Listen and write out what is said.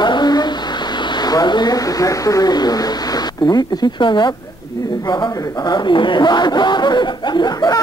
Cleanliness is next to radio. Is he throwing up? My property!